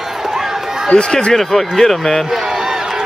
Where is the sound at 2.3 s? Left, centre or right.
Centre.